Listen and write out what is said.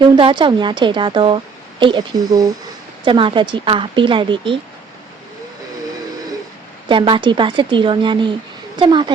ယုံသားကြောက်များထည့်ထားသောအိတ်အဖြူကိုကျမဖက်ကြီးအားပေးလိုက်လေ၏။တံပါတီပါစစ်တီတော်များနှင့်ကျမဖက်။